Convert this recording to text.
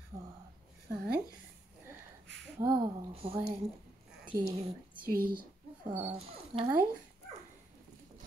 4, 5. Oh, 1, 2, 3, 4, 5.